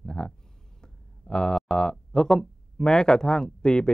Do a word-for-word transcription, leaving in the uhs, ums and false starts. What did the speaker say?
นะฮะ แล้วก็แม้กระทั่งตีไป